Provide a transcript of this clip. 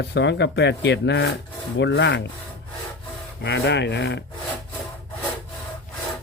2กับ87นะฮะบนล่าง มาได้นะฮะ